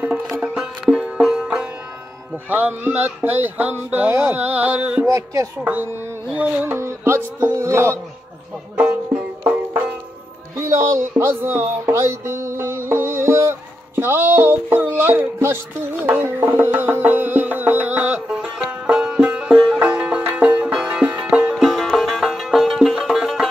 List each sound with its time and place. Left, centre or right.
0.3 s music: centre
2.5 s speech: right
5.0 s music: right
5.6 s speech: right
6.2 s music: centre
6.6 s music: right
8.7 s music: centre
10.5 s speech: right
18.3 s music: centre
21.5 s music: centre